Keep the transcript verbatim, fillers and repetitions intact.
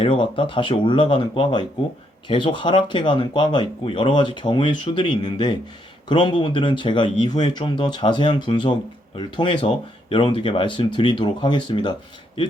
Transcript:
내려갔다 다시 올라가는 과가 있고 계속 하락해가는 과가 있고 여러 가지 경우의 수들이 있는데, 그런 부분들은 제가 이후에 좀 더 자세한 분석을 통해서 여러분들께 말씀드리도록 하겠습니다.